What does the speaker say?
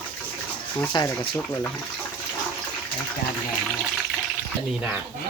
เอาใส่แล้วก็สุกแล้วล่ะ ใช้จานใหญ่นะ อันนี้นะ